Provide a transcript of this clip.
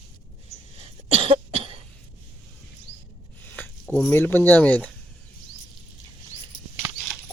कोमेल पण जाम आहेत.